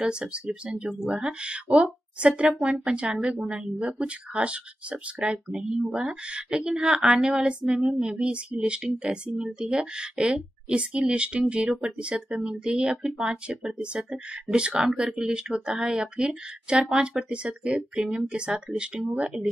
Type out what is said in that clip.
Subscription जो हुआ है वो 17.95 गुना ही हुआ, कुछ खास सब्सक्राइब नहीं हुआ है। लेकिन हाँ, आने वाले समय में भी इसकी लिस्टिंग कैसी मिलती है, इसकी लिस्टिंग 0% पर मिलती है या फिर 5-6% डिस्काउंट करके लिस्ट होता है या फिर 4-5% के प्रीमियम के साथ लिस्टिंग होगा।